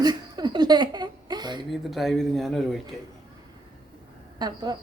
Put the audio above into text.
അല്ലേ? ഡ്രൈവ് ചെയ്ത് ഡ്രൈവ് ചെയ്ത് ഞാനൊരു വഴിക്കായി. അപ്പോൾ.